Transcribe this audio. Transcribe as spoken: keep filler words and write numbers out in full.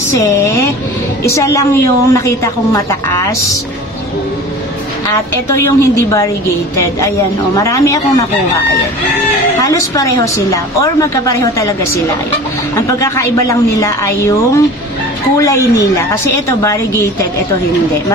Kasi, isa lang yung nakita kong mataas. At ito yung hindi variegated. Ayan, oh, marami akong nakuha. Ayan. Halos pareho sila or magkapareho talaga sila. Ayan. Ang pagkakaiba lang nila ay yung kulay nila. Kasi ito variegated, ito hindi.